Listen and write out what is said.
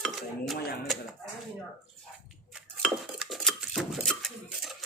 ใส่หมูมาย่างเลยก็ได้ พี่น้อง